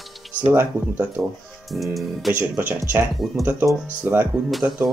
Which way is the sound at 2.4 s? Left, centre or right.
Right.